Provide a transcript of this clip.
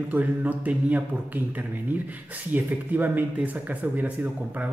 Él no tenía por qué intervenir si efectivamente esa casa hubiera sido comprada.